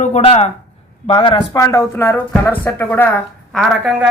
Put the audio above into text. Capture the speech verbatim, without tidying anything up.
కూడా బాగా రెస్పాండ్ అవుతున్నారు. కలర్ సెట్ కూడా ఆ రకంగా.